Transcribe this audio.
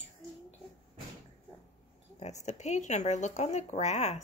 That's the page number. Look on the grass.